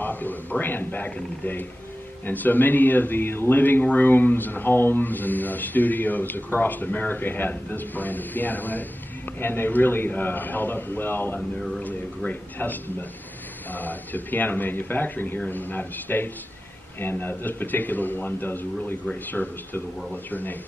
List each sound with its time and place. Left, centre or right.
0.0 s a man's voice: left